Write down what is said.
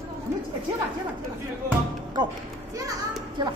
我们接吧，接吧，接吧，够，接了啊，接吧。